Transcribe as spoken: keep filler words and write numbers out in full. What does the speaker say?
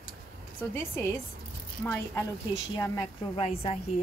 So this is my Alocasia macrorrhiza here.